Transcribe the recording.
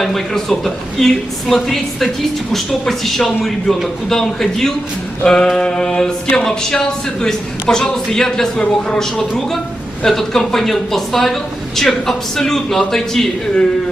Microsoft и смотреть статистику, что посещал мой ребенок, куда он ходил, с кем общался. То есть, пожалуйста, я для своего хорошего друга этот компонент поставил. Человек абсолютно от IT.